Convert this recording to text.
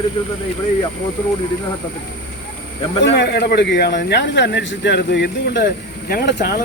തന്നെ ഇവിടെ ഈ അപ്രോച്ച് റോഡ് ഇടുന്ന ഘട്ടത്തിൽ MLA ഇടപെടുകയാണ്. ഞാനിത് അന്വേഷിച്ചായിരുന്നു, എന്തുകൊണ്ട് ഞങ്ങളുടെ ചാല.